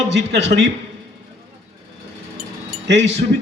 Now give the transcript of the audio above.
ঝিটকা শরীফ এই সুফি।